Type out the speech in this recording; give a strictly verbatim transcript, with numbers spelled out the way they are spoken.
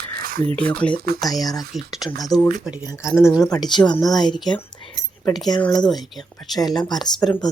വീഡിയോകൾ തയ്യാറാക്കി ഇട്ടിട്ടുണ്ട്. അതുകൂടി പഠിക്കണം. കാരണം നിങ്ങൾ പഠിച്ചു വന്നതായിരിക്കാം, പഠിക്കാനുള്ളതുമായിരിക്കാം. പക്ഷേ എല്ലാം പരസ്പരം.